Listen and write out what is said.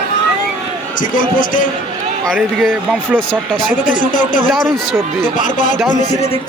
যে গোল পোস্টে। আর এদিকে বামফুলের শটটা সত্যি দারুণ শট দিয়ে, দারুণ। ধীরে ধীরে।